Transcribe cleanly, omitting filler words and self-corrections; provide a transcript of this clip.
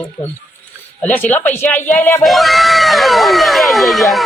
અલે છેલ્લા પૈસા આવી ગયા લે ભાઈ. અલે, પૈસા આવી ગયા.